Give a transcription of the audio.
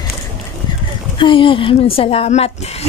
Ay, maraming salamat.